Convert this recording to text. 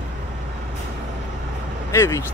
E23.